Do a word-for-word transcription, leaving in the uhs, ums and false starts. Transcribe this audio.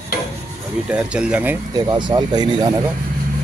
अभी टायर चल जाएंगे एक आध साल, कहीं नहीं जाने का।